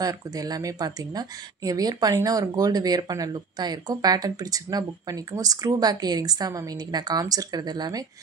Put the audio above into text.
தான் இருக்குது. எல்லாமே பார்த்தீங்கன்னா நீங்கள் வியர் பண்ணிங்கன்னா ஒரு கோல்டு வியர் பண்ண லுக் தான் இருக்கும். பேட்டர்ன் பிடிச்சிருக்குன்னா புக் பண்ணிக்கோங்க. Screw back earrings தான் மேம் இன்றைக்கி நான் காமிச்சிருக்கிறது எல்லாமே.